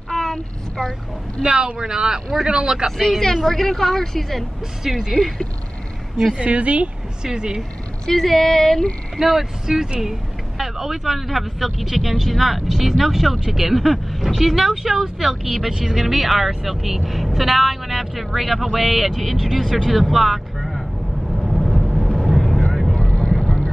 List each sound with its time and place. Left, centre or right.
0.1 s child singing: centre
1.4 s speech: centre
3.0 s speech: centre
4.8 s speech: centre
6.3 s speech: right
7.2 s speech: centre
8.1 s speech: centre
9.2 s speech: centre
21.4 s vehicle: centre
22.9 s vehicle: centre